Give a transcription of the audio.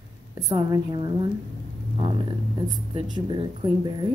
It's the Arm & Hammer one. It's the Jupiter Cleanberry.